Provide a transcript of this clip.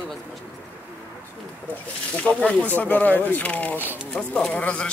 Возможности. У кого Как вы есть вопрос? собираетесь Говорите. Рассказывай.